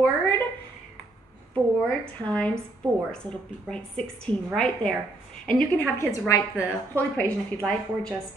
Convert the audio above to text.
4 times 4, so it'll be right 16 right there. And you can have kids write the whole equation if you'd like, or just